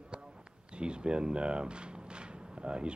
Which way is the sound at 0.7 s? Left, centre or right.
Right.